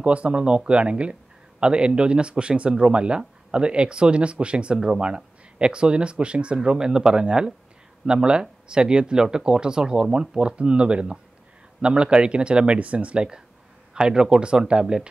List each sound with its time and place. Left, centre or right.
0.0 s speech: right